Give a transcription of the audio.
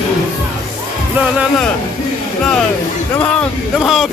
Look, look, look. Look, them home.